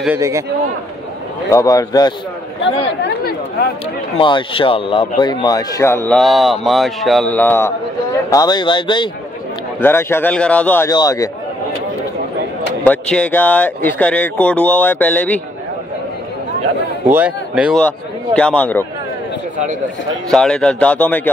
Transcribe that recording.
देखें ज़बरदस्त, माशाल्लाह भाई माशाल्लाह माशाल्लाह। हाँ भाई वाहिद भाई ज़रा शक्ल करा दो, आ जाओ आगे। बच्चे का इसका रेट कोड हुआ हुआ है, पहले भी हुआ है, नहीं हुआ? क्या मांग रहे हो? 10.5। दांतों में क्या?